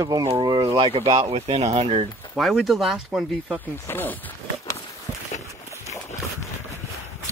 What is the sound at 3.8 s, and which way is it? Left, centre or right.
Speech, left.